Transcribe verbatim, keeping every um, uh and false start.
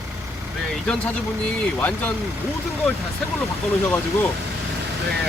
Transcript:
네, 이전 차주분이 완전 모든 걸 다 새 걸로 바꿔놓으셔가지고 네.